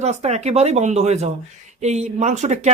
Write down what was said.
রাস্তা একেবারেই বন্ধ হয়ে যাওয়া। এই মাংসটা।